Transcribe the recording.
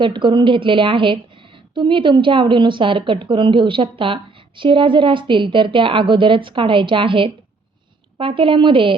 Cut करून घेतलेले आहेत. तुम्ही तुमच्या आवडीनुसार कट करून घेऊ शकता. शिरा जर असतील तर त्या अगोदरच काढायच्या आहेत. पातेल्यामध्ये.